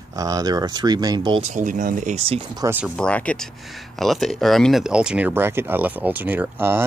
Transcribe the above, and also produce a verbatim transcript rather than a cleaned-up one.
Uh, there are three main bolts holding on the A C compressor bracket. I left the, or I mean the alternator bracket. I left the alternator on.